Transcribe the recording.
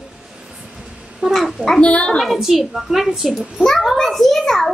Caraca. Não. Como é que ativa? Como é que ativa? Não, não precisa.